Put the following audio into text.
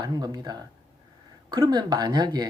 하는 겁니다. 그러면 만약에